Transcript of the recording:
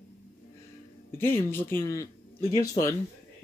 The game's fun.